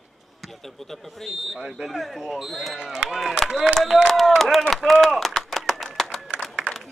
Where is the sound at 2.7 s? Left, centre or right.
Centre.